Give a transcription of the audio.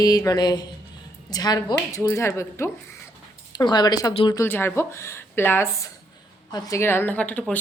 মানে ঝাড়বো, ঝুল ঝাড়বো একটু, ঘর বাড়ি সব ঝুল টুল ঝাড়বো, প্লাস হচ্ছে গিয়ে রান্নাঘরটা একটু।